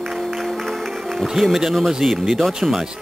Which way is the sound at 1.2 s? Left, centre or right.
Centre.